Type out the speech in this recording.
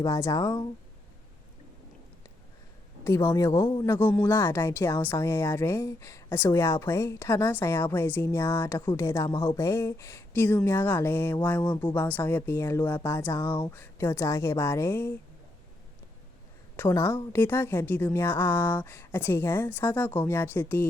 ပါကြောင်း။သီပေါမြို့ကို နဂိုမူလအတိုင်းဖြစ်အောင်ဆောင်ရွက်ရာတွင် အစိုးရအဖွဲ့ဌာနဆိုင်ရာအဖွဲ့အစည်းများတခုတည်းသာမဟုတ်ဘဲ ပြည်သူများကလည်းဝိုင်းဝန်းပူးပေါင်းဆောင်ရွက်ပေးရန်လိုအပ်ပါကြောင်းပြောကြားခဲ့ပါတယ်။ထို့နောက်ဒေသခံပြည်သူများအားအခြေခံစားသောက်ကုန်များဖြစ်သည့်